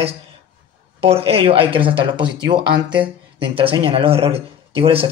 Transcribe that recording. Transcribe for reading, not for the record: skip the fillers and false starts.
Por ello hay que resaltar lo positivo antes de entrar a señalar los errores, dijo el.